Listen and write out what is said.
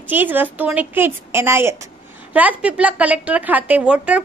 ચીજ વસ્તુઓની કીટ્સ એનાયત. રાજપીપળા કલેક્ટર ખાતે વોટર.